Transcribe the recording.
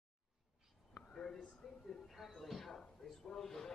Their distinctive cackling howl is well developed.